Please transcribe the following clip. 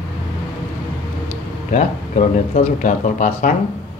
Udah, ground heater sudah terpasang.